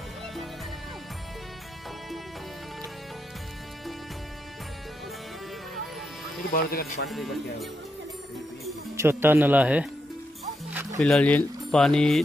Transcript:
छोटा नाला है, फिलहाल ये पानी।